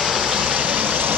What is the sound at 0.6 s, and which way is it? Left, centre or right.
Vehicle, right.